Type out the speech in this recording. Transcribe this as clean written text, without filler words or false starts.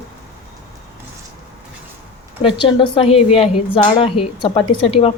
प्रचंड असा हेवी आहे, जाड आहे, चपातीसाठी.